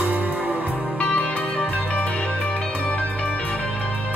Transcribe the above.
(no speech)